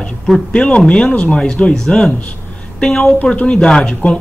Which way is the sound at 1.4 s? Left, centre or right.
Centre.